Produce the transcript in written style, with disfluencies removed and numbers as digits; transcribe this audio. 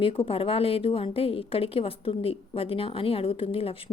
మీకు పర్వాలేదు అంటే ఇక్కడికి వస్తుంది వదిన అని అడుగుతుంది లక్ష్మి.